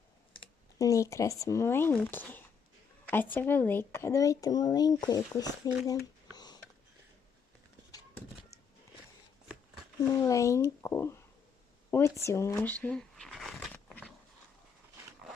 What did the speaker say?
Вони якраз маленькі, а це велика. Давайте маленьку якусь знайдемо. Маленьку. Оцю можна.